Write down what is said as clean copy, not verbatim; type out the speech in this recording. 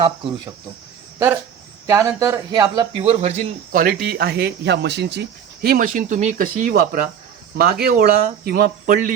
साफ करू शकतो. तर त्यानंतर हे आपला pure virgin quality आहे ह्या मशीनची. ही मशीन तुम्ही कशीही वापरा, मागे ओढा किंवा पडली.